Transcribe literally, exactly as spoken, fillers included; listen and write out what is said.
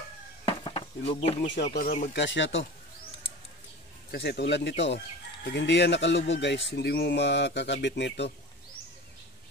Ilubog mo siya para magkasya to. Kasi tulad nito, oh. Pag hindi yan nakalubog guys, hindi mo makakabit nito.